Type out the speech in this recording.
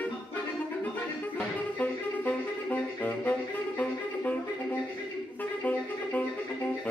(no speech)